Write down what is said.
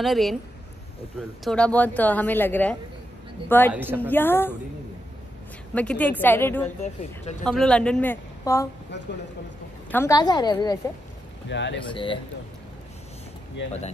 Rain थोड़ा बहुत हमें लग रहा है, बट यहाँ मैं कितनी एक्साइटेड हूँ। हम लोग लंदन में हैं। वाह, हम कहाँ जा रहे हैं अभी वैसे? पता।